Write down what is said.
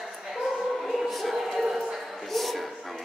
It's